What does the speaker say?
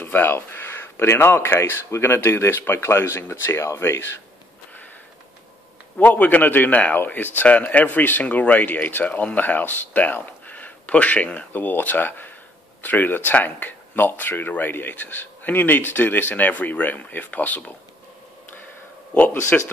The valve. But in our case, we're going to do this by closing the TRVs. What we're going to do now is turn every single radiator on the house down, pushing the water through the tank, not through the radiators. And you need to do this in every room if possible. What the system